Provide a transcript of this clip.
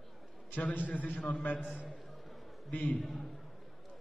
Challenge decision on mat B.